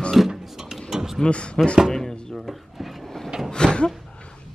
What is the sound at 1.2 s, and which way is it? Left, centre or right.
Speech, left.